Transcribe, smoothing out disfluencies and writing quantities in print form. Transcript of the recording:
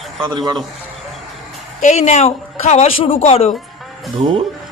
তাড়াতাড়ি বাড়ো। এই নাও, খাওয়া শুরু করো। ধুর।